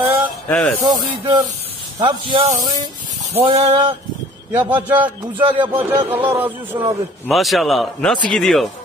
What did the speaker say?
Evet. Çok iyidir. Hepsi yağlı, boyayak, yapacak, güzel yapacak. Allah razı olsun abi. Maşallah. Nasıl gidiyor?